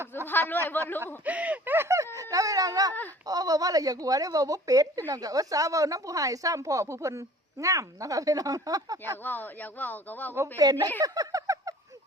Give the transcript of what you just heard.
สุภาพรวยบ่รู้ นะพี่น้องเนาะโอ้บอกว่าอะไรอยากหัวได้บอกบ่เป็ดพี่น้องก็อุตส่าห์เว้านำผู้ให้ซ้ำพ่อผู้เพิ่นงามนะคะพี่น้องเนาะ อยากเว้าอยากเว้าก็เว้า บ่เป็น ติ